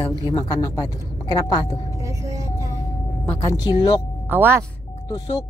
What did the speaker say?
Dia makan apa itu? Makan apa tuh? Makan cilok. Awas, ketusuk.